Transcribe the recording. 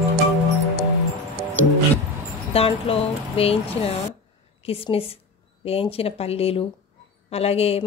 దాంట్లో వేయించిన కిస్మిస్, వేయించిన పల్లీలు, అలాగే.